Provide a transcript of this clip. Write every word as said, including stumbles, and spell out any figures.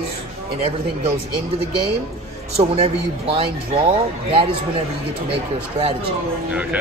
And everything goes into the game. So whenever you blind draw, that is whenever you get to make your strategy. Okay.